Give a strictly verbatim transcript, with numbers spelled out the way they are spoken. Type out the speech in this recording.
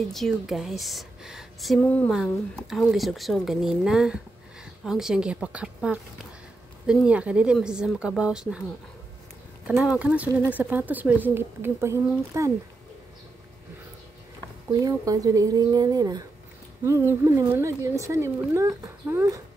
You guys. Si Mungmang, akong gisugsog ganina. Akong siyang gihapak-hapak. Dunya, kay dili man siya makabawas na ho. Tanawan ka na sula nagsapatos mo siyang gipahimutan. Kuyaw ka dyan iringan ni na. Hmm, man mo na, giunsa ni mo na. Ha?